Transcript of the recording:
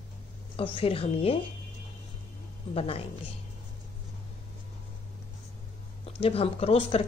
और फिर हम ये बनाएंगे। जब हम क्रॉस कर।